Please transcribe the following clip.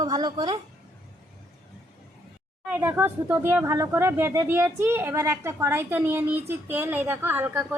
ভালো করে। এই দেখো সুতো দিয়ে ভালো করে বেঁধে দিয়েছি। এবার একটা কড়াইতে নিয়ে নিয়েছি তেল। এই দেখো হালকা করে।